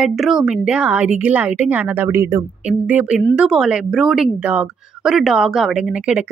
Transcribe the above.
ബെഡ്റൂമിന്റെ അരികിലായിട്ട് ഞാനത് അവിടെ ഇടും. എന്തുപോലെ? ബ്രൂഡിങ് ഡോഗ്, ഒരു ഡോഗ് അവിടെ ഇങ്ങനെ കിടക്കുന്ന.